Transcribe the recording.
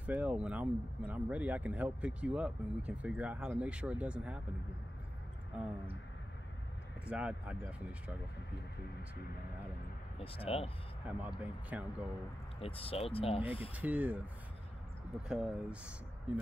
Fail, when I'm ready, I can help pick you up and we can figure out how to make sure it doesn't happen again. Because I definitely struggle from people pleasing too, man. I don't. It's tough. Have my bank account go. It's so tough. Negative because, you